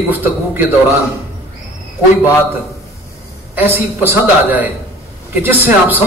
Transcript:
गुफ्तगू के दौरान कोई बात ऐसी पसंद आ जाए कि जिससे आप।